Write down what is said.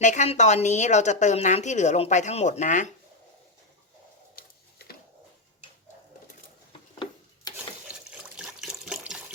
ในขั้นตอนนี้เราจะเติมน้ำที่เหลือลงไปทั้งหมดนะ